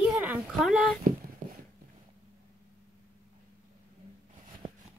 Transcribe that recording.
Ian and Connor.